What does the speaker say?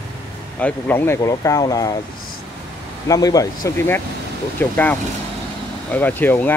Đấy, cục lóng này của nó cao là 57 cm chiều cao. Đấy, và chiều ngang.